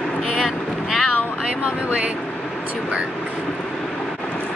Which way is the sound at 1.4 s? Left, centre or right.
Centre.